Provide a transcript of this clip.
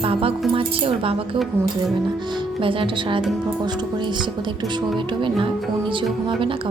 বাবা ঘুমাচ্ছে, ওর বাবাকেও ঘুমোতে দেবে না। বেচারাটা সারাদিন পর কষ্ট করে এসছে, কোথায় একটু শোবে টোবে না, ও নিজেও ঘুমাবে না।